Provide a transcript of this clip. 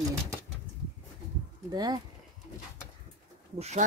Да? Бушат.